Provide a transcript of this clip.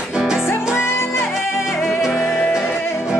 Se muele.